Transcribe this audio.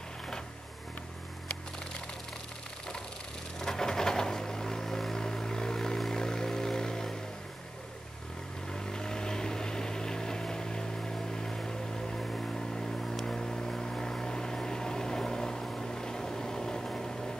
(no speech)